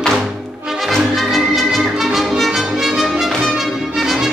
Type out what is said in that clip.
(no speech)